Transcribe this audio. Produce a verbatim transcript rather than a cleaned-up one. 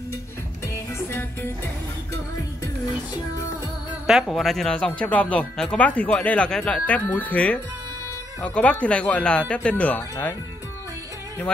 Tép của bọn này thì là dòng chép đom rồi. Đấy, có bác thì gọi đây là cái loại tép múi khế, à, có bác thì lại gọi là tép tên lửa. Đấy. Nhưng mà